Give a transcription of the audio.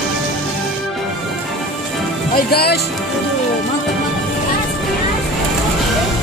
Hai guys, aduh, mantap mantap.